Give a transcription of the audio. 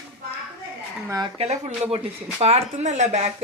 നാക്കല full പൊട്ടിച്ചു. പാടത്തുന്നല്ല, back.